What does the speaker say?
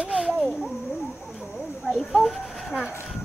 Where you from?